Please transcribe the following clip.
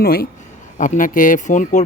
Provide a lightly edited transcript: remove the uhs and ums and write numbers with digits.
আপনাকে ফোন করব।